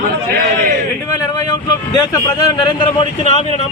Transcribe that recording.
2021లో దేశ ప్రధాని నరేంద్ర మోడీ ఇచ్చిన హామీలను.